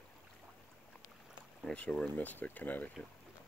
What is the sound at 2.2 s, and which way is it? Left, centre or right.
Speech, left.